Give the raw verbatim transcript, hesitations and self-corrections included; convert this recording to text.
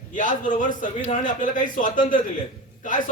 याचबरोबर संविधानाने आपल्याला काही स्वातंत्र्य दिले. काय?